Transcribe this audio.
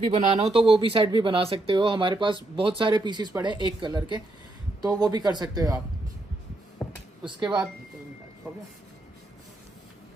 भी बनाना हो तो वो भी सेट भी बना सकते हो। हमारे पास बहुत सारे पीसेस पड़े हैं एक कलर के, तो वो भी कर सकते हो आप। उसके बाद हो गया।